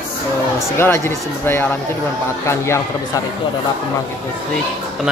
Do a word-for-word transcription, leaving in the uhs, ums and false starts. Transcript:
Eh, segala jenis sumber daya alam itu dimanfaatkan. Yang terbesar itu adalah pembangkit listrik tenaga.